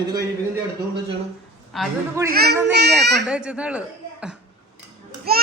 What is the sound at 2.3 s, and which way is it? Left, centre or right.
Speech, right.